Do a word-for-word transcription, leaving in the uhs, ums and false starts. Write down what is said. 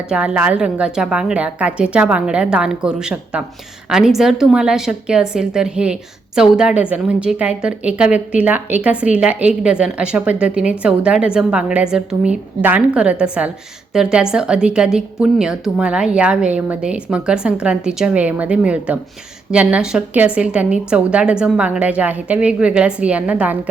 लाल रंगाच्या बांगड्या, काचेच्या बांगड्या दान करू शकता. आणि जर तुम्हाला शक्य असेल तर हे चौदा डझन म्हणजे काय, तर एका व्यक्तीला, एका स्त्रीला एक डझन अशा पद्धतीने चौदा डझन बांगड्या जर तुम्ही दान करत असाल तर त्याचं अधिकाधिक पुण्य तुम्हाला या वेळेमध्ये, मकर संक्रांतीच्या वेळेमध्ये मिळतं. ज्यांना शक्य असेल त्यांनी चौदा डझन बांगड्या ज्या आहेत त्या वेगवेगळ्या स्त्रियांना दान.